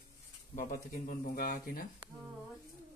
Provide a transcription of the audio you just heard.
ᱵᱟᱵᱟ ᱛᱟᱹᱠᱤᱱ ᱵᱚᱱ ᱵᱚᱸᱜᱟ ᱟᱹᱠᱤᱱᱟ᱾